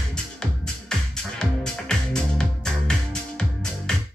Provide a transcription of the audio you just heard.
(no speech)